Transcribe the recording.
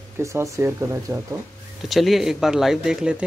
के साथ शेयर करना चाहता हूँ। तो चलिए एक बार लाइव देख लेते हैं।